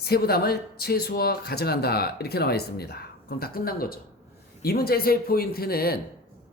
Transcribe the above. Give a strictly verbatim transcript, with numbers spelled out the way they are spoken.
세부담을 최소화 가정한다. 이렇게 나와 있습니다. 그럼 다 끝난 거죠. 이 문제에서의 포인트는